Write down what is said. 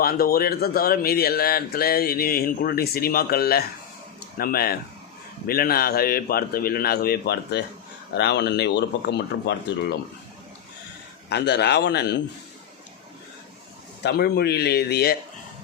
அந்த ஒரு இடத்த தவிர மீதி எல்லா இடத்துல இனி இன்க்ளூடிங் சினிமாக்களில் நம்ம வில்லனாகவே பார்த்து ராவணனை ஒரு பக்கம் மட்டும் பார்த்துள்ளோம். அந்த ராவணன் தமிழ் மொழியில் எழுதிய